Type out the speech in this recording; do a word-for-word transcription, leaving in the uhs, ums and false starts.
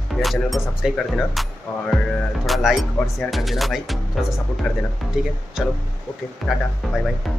मेरा चैनल को सब्सक्राइब कर देना और थोड़ा लाइक और शेयर कर देना भाई, थोड़ा सा सपोर्ट कर देना, ठीक है। चलो okay, tata, bye bye.